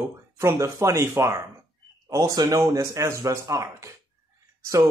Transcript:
From the Funny Farm, also known as Ezra's Ark. So